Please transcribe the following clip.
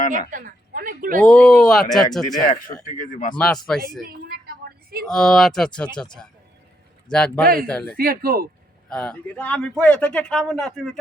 না। ও আচ্ছা আচ্ছা আচ্ছা। 61 কেজি মাছ মাছ পাইছে। ও আচ্ছা আচ্ছা আচ্ছা আচ্ছা, যাক ভালোই তাহলে। হ্যাঁ। আমি বইয়ে থেকে খাবো না, তুমি।